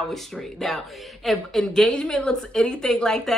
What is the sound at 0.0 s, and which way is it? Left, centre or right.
Speech, centre.